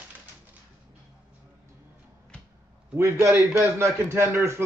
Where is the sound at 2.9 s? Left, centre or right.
Right.